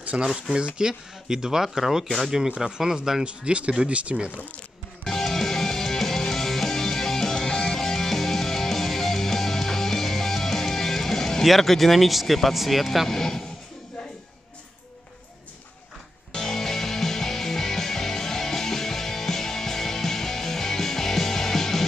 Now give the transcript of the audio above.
На русском языке и два караоке радиомикрофона с дальностью действия до 10 метров. Яркая динамическая подсветка.